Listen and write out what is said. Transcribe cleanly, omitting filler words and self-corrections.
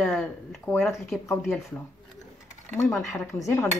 الكويرات اللي كيبقاو ديال ال flan. المهم غنحرك مزيان، غندير.